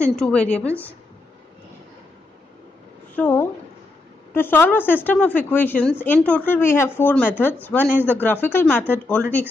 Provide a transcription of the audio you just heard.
In two variables. So, to solve a system of equations, in total we have four methods. One is the graphical method already.